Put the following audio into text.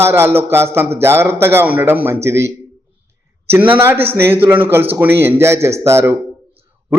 వ్యవహారాల్లో కాస్తంత జాగ్రత్తగా ఉండడం మంచిది. చిన్ననాటి స్నేహితులను కలుసుకుని ఎంజాయ్ చేస్తారు.